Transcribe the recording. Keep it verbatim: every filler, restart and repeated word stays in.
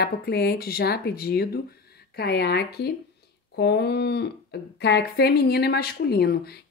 Para o cliente já pedido, caiaque com caiaque feminino e masculino.